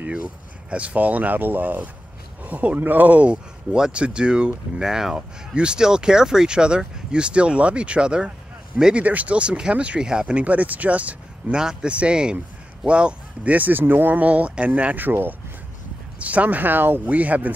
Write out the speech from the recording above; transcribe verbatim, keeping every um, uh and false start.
You has fallen out of love. Oh no, what to do now? You still care for each other. You still love each other. Maybe there's still some chemistry happening, but it's just not the same. Well, this is normal and natural. Somehow we have been